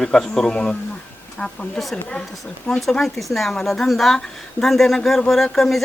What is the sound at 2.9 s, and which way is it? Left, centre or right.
A woman's voice, centre.